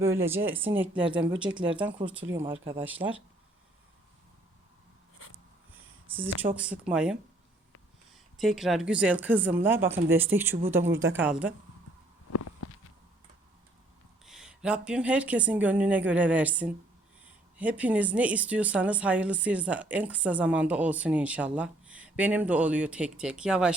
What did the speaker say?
Böylece sineklerden, böceklerden kurtuluyorum arkadaşlar. Sizi çok sıkmayayım. Tekrar güzel kızımla, bakın destek çubuğu da burada kaldı. Rabbim herkesin gönlüne göre versin. Hepiniz ne istiyorsanız hayırlısıyla en kısa zamanda olsun inşallah. Benim de oluyor tek tek yavaş.